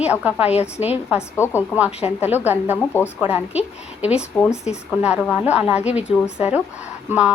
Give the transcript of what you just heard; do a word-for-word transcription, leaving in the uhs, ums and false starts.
ఒక ఫైవ్ వచ్చినాయి. పసుపు, కుంకుమ, అక్షంతలు, గంధము పోసుకోవడానికి ఇవి స్పూన్స్ తీసుకున్నారు వాళ్ళు. అలాగే ఇవి జ్యూసరు మా.